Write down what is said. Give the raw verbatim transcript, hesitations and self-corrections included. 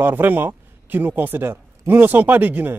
Vraiment qu'ils nous considèrent. Nous ne sommes pas des Guinéens.